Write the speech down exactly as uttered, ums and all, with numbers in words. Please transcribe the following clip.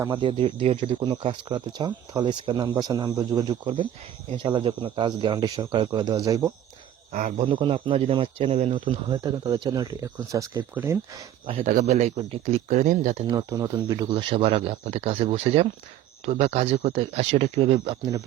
আমাদের দিয়ে যদি কোনো কাজ করাতে চান তাহলে স্ক্রিন নাম্বার আছে, নাম্বার যোগাযোগ করবেন, ইনশাআল্লাহ যে কোনো কাজ গ্যারান্টি সহকারে করে দেওয়া যাইব। আর বন্ধুগণ, আপনারা যদি আমার চ্যানেলে নতুন হয়ে থাকেন তাহলে চ্যানেলটি এখন সাবস্ক্রাইব করে নিন, পাশে থাকা বেল আইকনটি ক্লিক করে নিন, যাতে নতুন নতুন ভিডিওগুলো সবার আগে আপনাদের কাছে পৌঁছে যায়। তো এবার কাজের কথা আসে, এটা কীভাবে আপনারা।